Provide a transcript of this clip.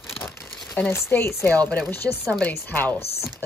An estate sale, but it was just somebody's house.